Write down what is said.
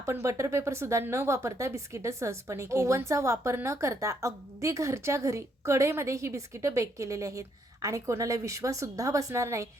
आपण बटर पेपरसुद्धा न वापरता बिस्किटं सहजपणे ओव्हनचा वापर न करता अगदी घरच्या घरी कढईमध्ये ही बिस्किटं बेक केलेली आहेत आणि कोणाला विश्वाससुद्धा बसणार नाही.